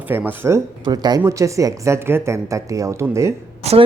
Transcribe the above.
Famous. ఇప్పుడు time వచ్చేసి ఎగ్జాక్ట్గా 10:30 అవుతుంది. అసలు.